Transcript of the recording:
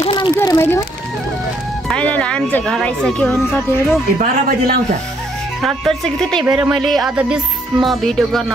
नाम के अरे मैले? फाइनल हामी चाहिँ घर आइसक्यो होइन साथीहरू। 12 बजी लाउँछ। रात परिसकेको थियो, त्यही भएर मैले आधा बिचमा भिडियो गर्न।